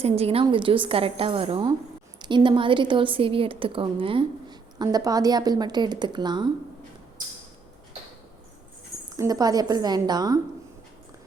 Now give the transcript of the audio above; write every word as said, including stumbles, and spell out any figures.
செஞ்சிங்கன்னா உங்களுக்கு ஜூஸ் கரெக்டாக வரும். இந்த மாதிரி தோல் சீவி எடுத்துக்கோங்க. அந்த பாதி ஆப்பிள் மட்டும் எடுத்துக்கலாம். இந்த பாதி ஆப்பிள் வேண்டாம்.